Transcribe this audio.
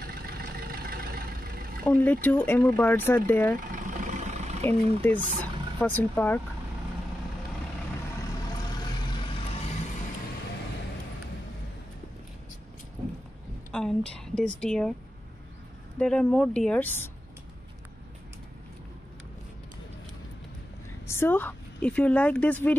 Only two emu birds are there in this fossil park. And this deer. There are more deers. So if you like this video,